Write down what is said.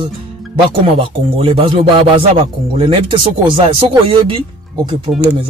bakóma bacongolais, balobaka baza bacongolais. Nayebi te soki oza, soki oyebi, ok, problème eza.